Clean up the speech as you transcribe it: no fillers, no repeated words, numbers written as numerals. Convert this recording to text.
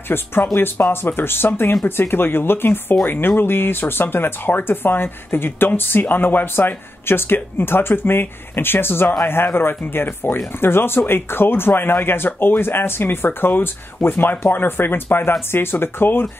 To you as promptly as possible. If there's something in particular you're looking for, a new release or something that's hard to find that you don't see on the website, just get in touch with me and chances are I have it or I can get it for you. There's also a code right now. You guys are always asking me for codes with my partner, fragrancebuy.ca. So the code